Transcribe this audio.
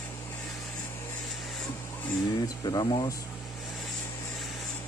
Y esperamos.